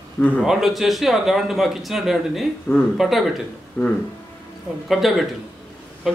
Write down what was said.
వాళ్ళు వచ్చేసి ఆ ల్యాండ్ మాకు ఇచ్చిన ల్యాండ్ని పట్టా పెట్టిండ్రు, కబ్జా పెట్టిండ్రు.